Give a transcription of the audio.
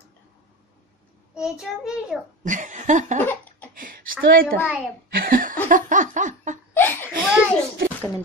Я что вижу? Что это? Открываем. Открываем.